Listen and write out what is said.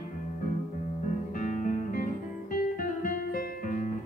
(no speech)